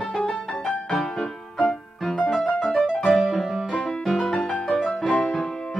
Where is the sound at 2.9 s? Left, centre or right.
Centre.